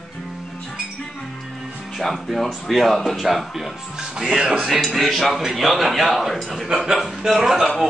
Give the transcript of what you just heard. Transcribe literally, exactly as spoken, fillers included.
Champions, we are the champions. Wir sind die Champignonen, ja. Ja, ruveta.